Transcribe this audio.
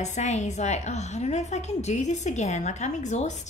Saying, he's like, oh, I don't know if I can do this again. Like, I'm exhausted.